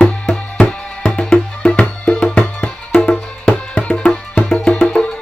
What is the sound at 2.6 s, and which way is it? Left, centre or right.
Music, left.